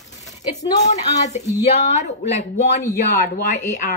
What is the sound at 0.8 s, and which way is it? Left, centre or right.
Speech, left.